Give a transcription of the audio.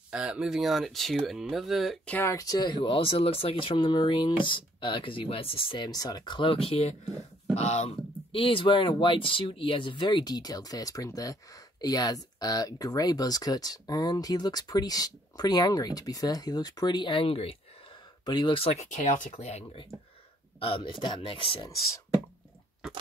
Moving on to another character who also looks like he's from the Marines, because he wears the same sort of cloak here. He is wearing a white suit. He has a very detailed face print there. He has a grey buzz cut, and he looks pretty, pretty angry, to be fair. He looks pretty angry. But he looks like chaotically angry, if that makes sense.